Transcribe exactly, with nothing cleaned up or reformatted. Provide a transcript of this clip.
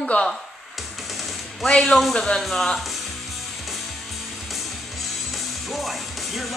Longer. Way longer than that. Boy, you're